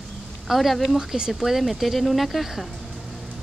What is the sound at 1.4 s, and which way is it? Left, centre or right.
Speech, centre.